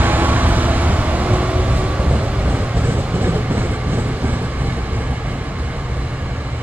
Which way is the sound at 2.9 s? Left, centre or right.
Right.